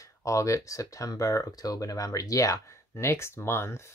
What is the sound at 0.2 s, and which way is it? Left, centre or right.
Speech, left.